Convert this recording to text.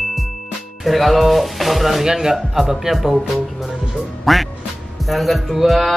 Biar kalau mau pertandingan nggak ababnya bau-bau gimana gitu. Yang kedua